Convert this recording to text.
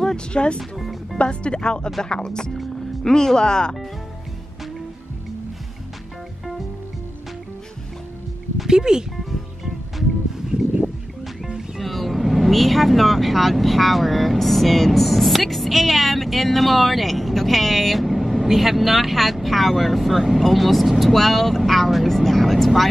It's just busted out of the house. Mila. Pee pee. So we have not had power since 6 a.m. in the morning, okay? We have not had power for almost 12 hours now. It's 5.